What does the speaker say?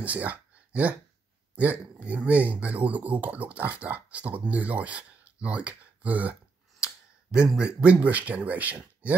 Here, yeah, you know what I mean? They all got looked after, started a new life, like the Windrush generation, yeah?